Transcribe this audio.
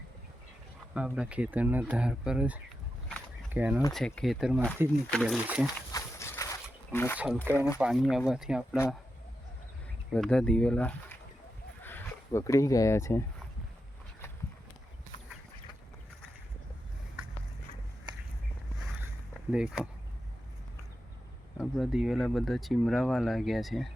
આપણા ખેતરના ધાર પર જ કેનલ છે, ખેતરમાંથી જ નીકળેલી છે. અને છલકાઈને પાણી આવવાથી આપણા બધા દિવેલા બગડી ગયા છે. દેખો, આપણા દિવેલા બધા ચીમરાવા લાગ્યા છે.